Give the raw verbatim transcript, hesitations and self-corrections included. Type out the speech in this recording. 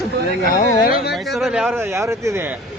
ಮೈಸೂರಲ್ಲಿ ಯಾವ ಯಾವ ರೀತಿ ಇದೆ?